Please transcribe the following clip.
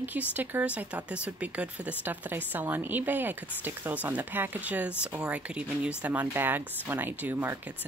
Thank you stickers. I thought this would be good for the stuff that I sell on eBay. I could stick those on the packages, or I could even use them on bags when I do markets.